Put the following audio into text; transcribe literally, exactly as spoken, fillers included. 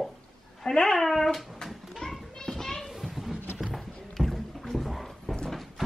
Hello? Let me in.